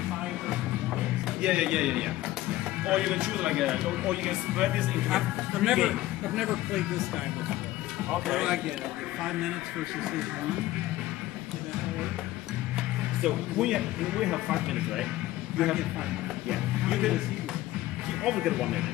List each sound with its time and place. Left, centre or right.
1.4 s speech: centre
8.3 s speech: centre
13.2 s a man's voice: centre
18.2 s speech: centre